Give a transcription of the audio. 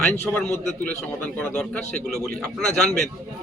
আইনসভার মধ্যে তুলে সমাধান করা দরকার সেগুলো বলি। আপনারা জানবেন,